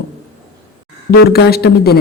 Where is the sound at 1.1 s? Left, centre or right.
Left.